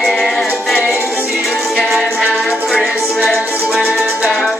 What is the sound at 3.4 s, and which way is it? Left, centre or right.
Music, right.